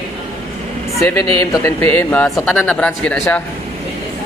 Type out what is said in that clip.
7 AM to 10 PM. So tanan na branch gina siya.